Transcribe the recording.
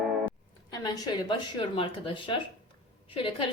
Hemen şöyle başlıyorum arkadaşlar. Şöyle.